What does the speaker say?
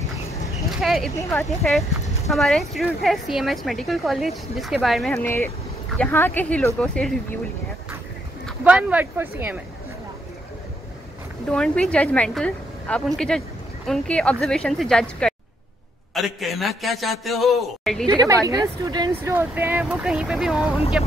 खैर इतनी बात नहीं। खैर हमारा इंस्टीट्यूट है CMH medical college, जिसके बारे में हमने यहाँ के ही लोगों से रिव्यू लिए हैं। One word for CMH। Don't be judgmental. आप उनके ऑब्जर्वेशन से जज कर अरे कहना क्या चाहते हो? लीजिएगा बाद में। मेडिकल स्टूडेंट्स जो होते हैं वो कहीं पे भी हों, उनके।